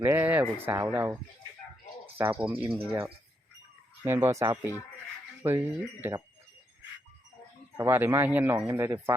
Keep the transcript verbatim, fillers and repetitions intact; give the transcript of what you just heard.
แล้วลูกสาวเรา สาวผมอิ่มอีกแล้ว แม่นบ่สาวปี ปื้อเด้อครับ ถ้าว่าได้มาเฮียนน้องยามใดได้ฟ้า